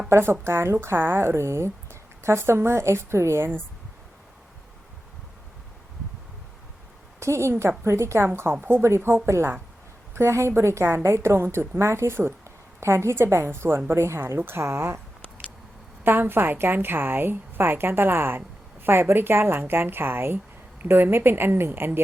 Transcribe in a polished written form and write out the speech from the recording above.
ประสบการณ์ลูกค้าหรือ Customer Experience ที่อิงกับพฤติกรรมของผู้บริโภคเป็นหลัก เพื่อให้บริการได้ตรงจุดมากที่สุด แทนที่จะแบ่งส่วนบริหารลูกค้า ตามฝ่ายการขาย ฝ่ายการตลาด ฝ่ายบริการหลังการขาย โดยไม่เป็นอันหนึ่งอันเดียว